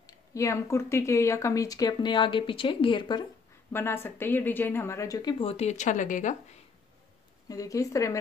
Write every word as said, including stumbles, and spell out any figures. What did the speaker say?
ये हम कुर्ती के या कमीज के अपने आगे पीछे घेर पर बना सकते हैं। ये डिजाइन हमारा जो कि बहुत ही अच्छा लगेगा। ये देखिए इस तरह।